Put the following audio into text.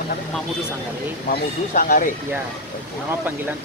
Mamudu Sangare. Mamudu Sangare. Ya. Nama panggilan.